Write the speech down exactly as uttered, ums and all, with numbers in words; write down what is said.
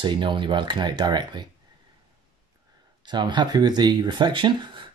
See normally by looking at it directly. So I'm happy with the reflection.